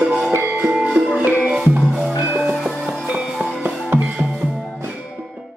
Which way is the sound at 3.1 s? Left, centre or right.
Centre.